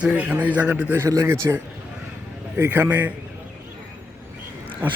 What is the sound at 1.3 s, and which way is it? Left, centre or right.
A man's voice, right.